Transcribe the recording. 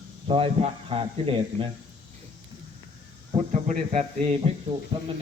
ซอยพระขากิเลสไหม พุทธบริษัทสี่ ภิกษุสามเณ